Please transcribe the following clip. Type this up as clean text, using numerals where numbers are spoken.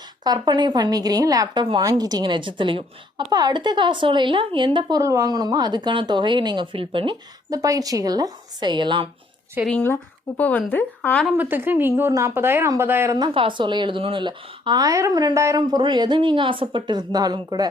கற்பனை பண்ணிக்கிறீங்க, லேப்டாப் வாங்கிட்டீங்க நிஜத்துலையும். அப்போ அடுத்த காசோலையில் எந்த பொருள் வாங்கணுமோ அதுக்கான தொகையை நீங்கள் ஃபில் பண்ணி இந்த பயிற்சிகளில் செய்யலாம். சரிங்களா? இப்போ வந்து ஆரம்பத்துக்கு நீங்கள் ஒரு 40,000 50,000 தான் காசோலை எழுதணும்னு இல்லை, 1000 2000 பொருள் எது நீங்கள் ஆசைப்பட்டு இருந்தாலும் கூட.